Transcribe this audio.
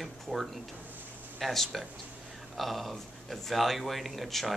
Important aspect of evaluating a child.